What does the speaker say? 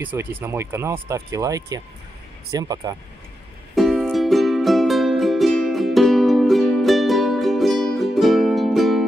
Подписывайтесь на мой канал, ставьте лайки. Всем пока!